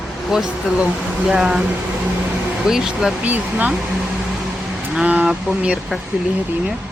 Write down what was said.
Хостелу я вийшла пізно по мірках пілігримів.